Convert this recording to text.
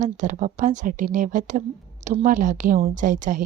नंतर बाप्पांसाठी नैवेद्य तुम्हाला घेऊन जायचं आहे.